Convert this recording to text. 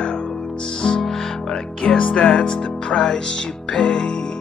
But I guess that's the price you pay.